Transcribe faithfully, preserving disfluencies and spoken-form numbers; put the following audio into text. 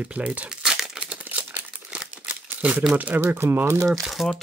Played. So in pretty much every commander pod.